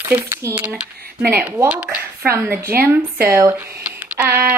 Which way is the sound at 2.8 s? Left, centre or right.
Right.